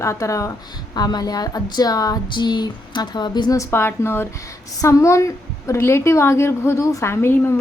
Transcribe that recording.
ಆ ಥರ. ಆಮೇಲೆ ಅಜ್ಜ, ಅಜ್ಜಿ ಅಥವಾ business partner, ಸಮ್ಒನ್ relative ಆಗಿರ್ಬೋದು, ಫ್ಯಾಮಿಲಿ ಮೆಂಬರ್.